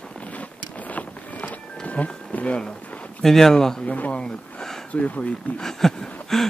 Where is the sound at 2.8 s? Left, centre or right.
Left.